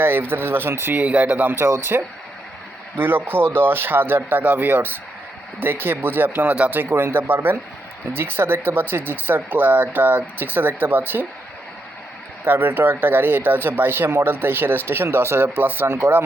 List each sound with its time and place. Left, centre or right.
0.0 s speech: right
1.0 s speech: right
1.5 s speech: right
3.0 s speech: right
6.9 s speech: right
12.5 s speech: right
15.4 s speech: right
15.9 s speech: right